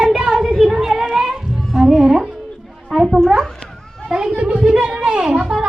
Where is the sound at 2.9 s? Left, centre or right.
Centre.